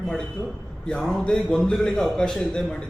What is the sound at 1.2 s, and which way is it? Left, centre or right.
Speech, centre.